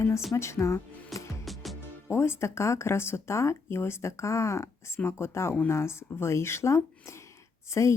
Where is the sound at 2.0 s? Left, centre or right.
Left.